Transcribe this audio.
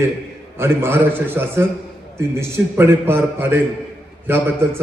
आणि महाराष्ट्र शासन ती निश्चितपणे पार पाडेल याबद्दलचा.